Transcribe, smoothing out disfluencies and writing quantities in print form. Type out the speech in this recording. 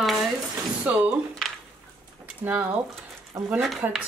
Guys, so now I'm gonna cut.